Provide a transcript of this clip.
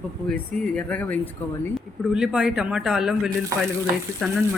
పప్పు వేసి ఎర్రగా వేయించుకోవాలి. ఇప్పుడు ఉల్లిపాయ, టమాటా, అల్లం వెల్లుల్లిపాయలు కూడా వేసి సన్నని.